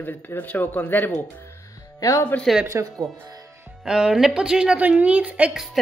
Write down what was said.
Vepřovou konzervu. Jo, prostě vepřovku. Nepotřebuješ na to nic extra.